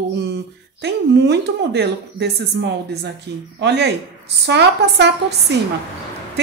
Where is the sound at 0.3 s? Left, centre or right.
Right.